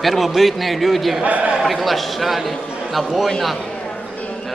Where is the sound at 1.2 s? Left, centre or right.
Right.